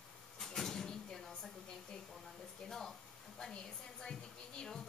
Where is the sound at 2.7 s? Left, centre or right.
Centre.